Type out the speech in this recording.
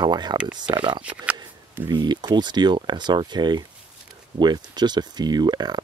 How I have it set up. The Cold Steel SRK with just a few